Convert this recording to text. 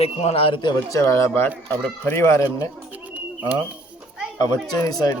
ખૂણાને આ રીતે વચ્ચે વાળ્યા બાદ આપણે ફરીવાર એમને આ વચ્ચેની સાઈડ.